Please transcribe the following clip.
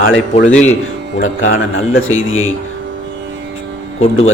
காலை பொழுதில் உனக்கான நல்ல செய்தியை கொண்டு.